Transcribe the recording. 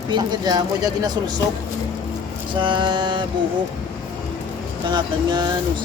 Pin kadya, amo dya ginasulsog sa buho kang atun nga nozzle.